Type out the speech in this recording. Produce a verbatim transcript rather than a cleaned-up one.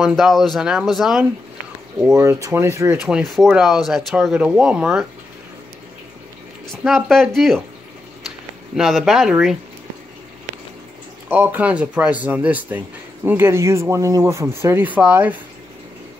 Dollars on Amazon or twenty-three or twenty-four dollars at Target or Walmart. It's not a bad deal. Now the battery, all kinds of prices on this thing. You can get a used one anywhere from thirty-five.